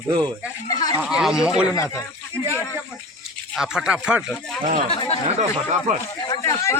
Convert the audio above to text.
આમ ઓલું ના થાય. આ ફટાફટ. હા, ફટાફટ.